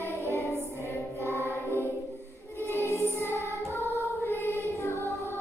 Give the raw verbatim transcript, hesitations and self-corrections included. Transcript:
Jen strkali, když se mohli do.